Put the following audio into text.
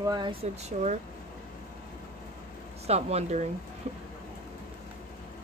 Why I said sure. Stop wondering.